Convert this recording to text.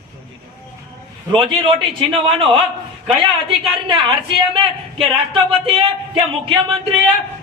રોજી રોટી છીનવવાનો હક કયા અધિકારીને? આરસીએમએ કે રાષ્ટ્રપતિએ કે મુખ્યમંત્રીએ?